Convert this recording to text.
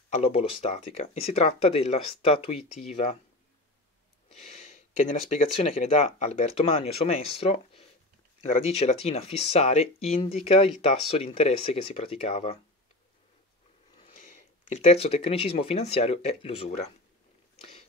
All'obolostatica, e si tratta della statuitiva, che nella spiegazione che ne dà Alberto Magno, suo maestro, la radice latina fissare indica il tasso di interesse che si praticava. Il terzo tecnicismo finanziario è l'usura.